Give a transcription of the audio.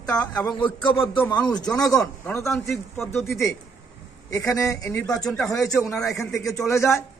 এবং ঐক্যবদ্ধ মানুষ, জনগণ গণতান্ত্রিক পদ্ধতিতে এখানে এই নির্বাচনটা হয়েছে, ওনারা এখান থেকে চলে যায়।